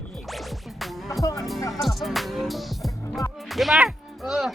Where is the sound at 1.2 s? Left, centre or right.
Left.